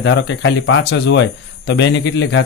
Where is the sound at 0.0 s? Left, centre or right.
Left.